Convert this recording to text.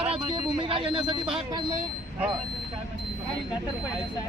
राजकीय भूमिका घेण्यासाठी भाग पाडले.